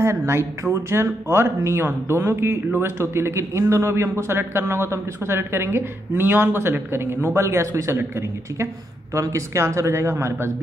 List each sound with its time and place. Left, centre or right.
0.0 s speech: right
9.1 s speech: right